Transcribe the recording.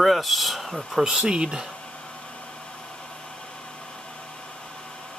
Progress or proceed.